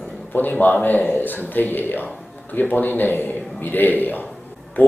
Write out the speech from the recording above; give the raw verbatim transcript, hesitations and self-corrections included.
본인 마음의 선택이에요. 그게 본인의 미래예요.